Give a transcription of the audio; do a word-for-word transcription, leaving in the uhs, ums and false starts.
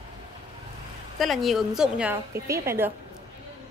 Rất là nhiều ứng dụng cho cái píp này được.